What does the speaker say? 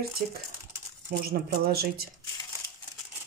Можно проложить.